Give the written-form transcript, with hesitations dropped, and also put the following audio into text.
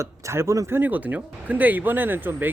잘 보는 편이거든요. 근데 이번에는 좀.